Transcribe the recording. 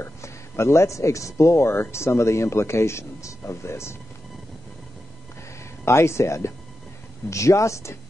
But let's explore some of the implications of this. I said, just